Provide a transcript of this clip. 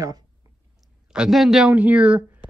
And then down here,